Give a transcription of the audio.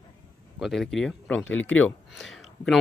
Enquanto ele cria, pronto, ele criou. O que não